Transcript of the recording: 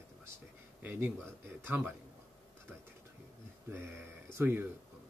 てまして、リンゴは、タンバリンを叩いてるというね、そういう。